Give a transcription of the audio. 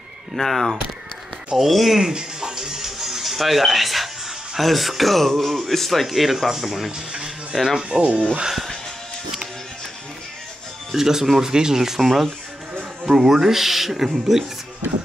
Now. Oh. Alright guys, let's go. It's like 8 o'clock in the morning. And I'm, oh. Just got some notifications from Rug, Brewardish, and Blake.